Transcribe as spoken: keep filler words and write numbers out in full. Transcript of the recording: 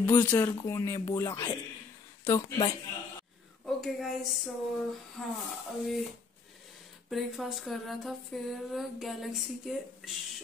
बुजुर्गों ने बोला है। तो bye. Okay guys, सो हाँ अभी ब्रेकफास्ट कर रहा था, फिर गैलेक्सी के।